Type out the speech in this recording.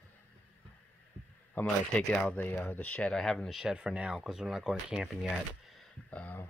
I'm going to take it out of the shed. I have it in the shed for now because we're not going camping yet.